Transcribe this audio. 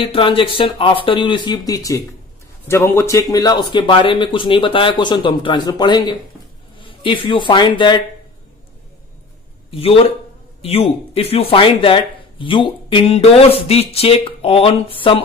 Transaction after you receive the cheque. जब हमको check मिला उसके बारे में कुछ नहीं बताया क्वेश्चन, तो हम ट्रांजेक्शन पढ़ेंगे। If you find that you endorse the cheque on some